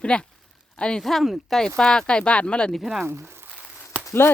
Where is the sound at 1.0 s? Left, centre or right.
Centre.